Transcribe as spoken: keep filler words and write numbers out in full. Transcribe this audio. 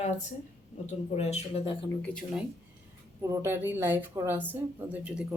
আছে, নতুন করে আসলে দেখানোর কিছু নাই, পুরোটারই লাইভ করা আছে। আপনাদের যদি।